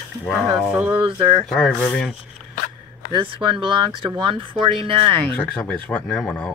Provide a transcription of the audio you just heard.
Wow. That's a loser. Sorry, Vivian. This one belongs to 149. Looks like somebody's sweating that one out.